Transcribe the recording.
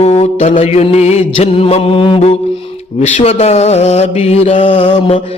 తనయుని జన్మంబు విశ్వదాభిరామ.